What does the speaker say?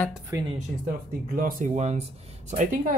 Matte finish instead of the glossy ones. So I think I